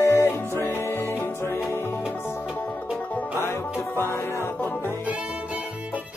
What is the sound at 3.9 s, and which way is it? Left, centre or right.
Music, left.